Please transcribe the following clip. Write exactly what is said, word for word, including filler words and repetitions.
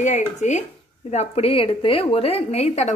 ஆயிடுச்சு. இதை அப்படியே எடுத்து ஒரு நெய் தடவை.